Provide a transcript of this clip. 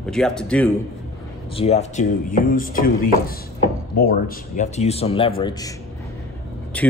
What you have to do is you have to use two of these boards. You have to use some leverage to